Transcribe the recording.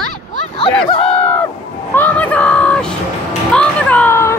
What? Oh my god! Oh my gosh! Oh my gosh!